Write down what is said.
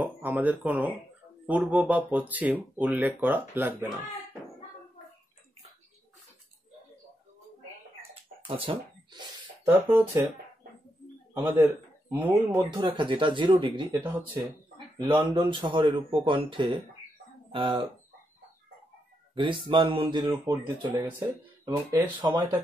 আমাদের কোনো পূর্ব বা পশ্চিম উল্লেখ করা লাগবে না। আচ্ছা, তারপর হচ্ছে আমাদের মূল মধ্যরেখা যেটা 0 ডিগ্রি, এটা হচ্ছে লন্ডন শহরের উপকণ্ঠে গ্রিসমান মন্দিরের উপর দিয়ে চলে গেছে এবং এর সময়টা।